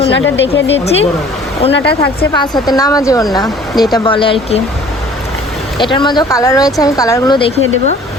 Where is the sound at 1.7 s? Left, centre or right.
Left.